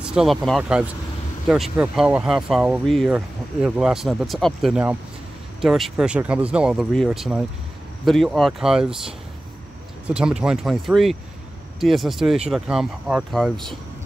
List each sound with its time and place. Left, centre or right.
0.0 s speech: centre